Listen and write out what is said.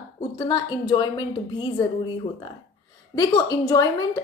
उतना इंजॉयमेंट भी ज़रूरी होता है। देखो, इंजॉयमेंट।